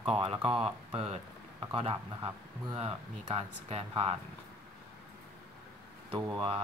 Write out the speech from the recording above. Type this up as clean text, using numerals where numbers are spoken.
ก่อนแล้วก็เปิดแล้วก็ดับนะครับ เมื่อมีการสแกนผ่าน ตัว